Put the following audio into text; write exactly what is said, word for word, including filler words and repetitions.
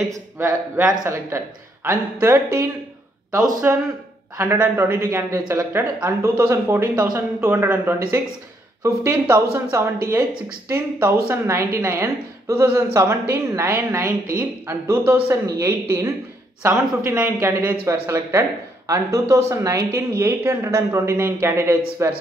Were, were selected and thirteen thousand one hundred twenty-two candidates selected, and two thousand fourteen thousand two hundred twenty-six, fifteen thousand seventy-eight, sixteen thousand ninety-nine, two thousand seventeen nine ninety and two thousand eighteen seven fifty-nine candidates were selected, and two thousand nineteen eight hundred twenty-nine candidates were.